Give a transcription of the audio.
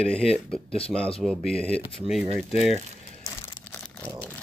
A hit, but this might as well be a hit for me right there.